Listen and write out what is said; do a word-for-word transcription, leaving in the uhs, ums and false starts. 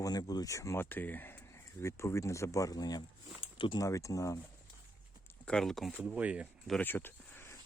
Вони будуть мати відповідне забарвлення. Тут навіть на карликом подвої, до речі, от.